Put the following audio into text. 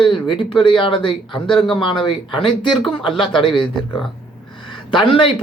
வெளிப்படையானதை அந்தரங்கமானவை அனைத்திற்கும் அல்லாஹ் தடை விதித்திருக்கிறான். தன்னை.